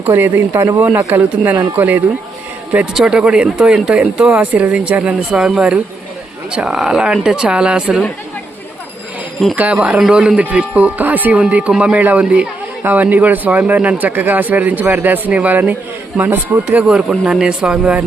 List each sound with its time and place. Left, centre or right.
0.1 s speech: right
2.9 s speech: centre
9.4 s speech: centre
10.1 s speech: centre
16.8 s speech: centre